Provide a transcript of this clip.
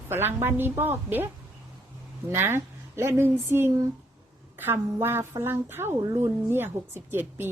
ฝรั่งบ้านนี้บอกเด้ นะ และหนึ่งสิ่ง คำว่าฝรั่งเฒ่ารุ่นเนี่ย67 ปี